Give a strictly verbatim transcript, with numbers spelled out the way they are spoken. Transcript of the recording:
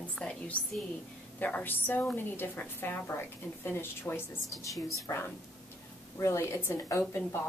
That you see, there are so many different fabric and finish choices to choose from. Really, it's an open ball.